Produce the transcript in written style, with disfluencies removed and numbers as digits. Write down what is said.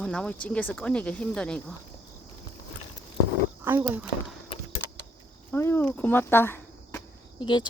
나무 찡겨서 꺼내기 힘드네 이거. 아이고 아이고 아이고. 아이고 고맙다. 이게.